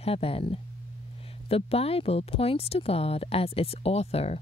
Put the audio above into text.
Heaven. The Bible points to God as its author.